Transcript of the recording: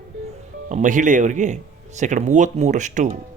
ಮಹಿಳೆಯರಿಗೆ 33%ರಷ್ಟು.